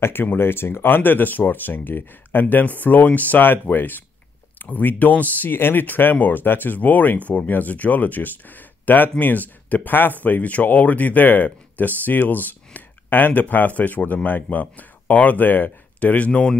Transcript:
Accumulating under the Svartsengi and then flowing sideways. We don't see any tremors. That is worrying for me as a geologist. That means the pathway which are already there, the seals and the pathways for the magma are there. There is no